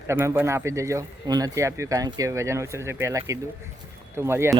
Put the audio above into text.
તમે પણ આપી દેજો. હું નથી આપ્યું કારણ કે વજન ઓછું છે, પહેલાં કીધું. તો મળીએ.